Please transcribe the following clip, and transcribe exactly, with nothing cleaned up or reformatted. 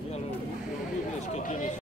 Mira los, los muebles que tiene.